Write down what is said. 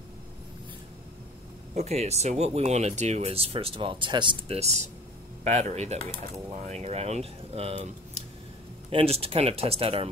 Okay, so what we want to do is, first of all, test this battery that we had lying around, and just to kind of test out our